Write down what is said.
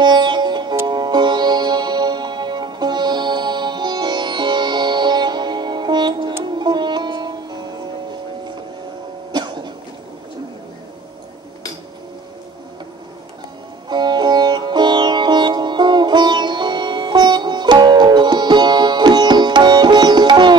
(no speech)